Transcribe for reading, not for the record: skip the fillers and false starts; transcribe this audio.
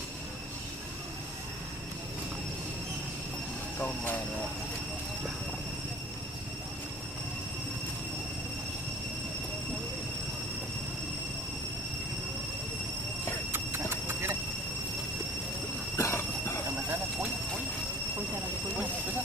កូនវ៉ែ។